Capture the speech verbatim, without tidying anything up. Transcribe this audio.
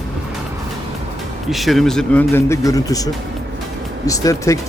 İş yerimizin önden de görüntüsü. İster tek